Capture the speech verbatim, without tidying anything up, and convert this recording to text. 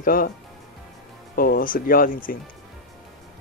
ก็ โอ้สุดยอดจริงๆ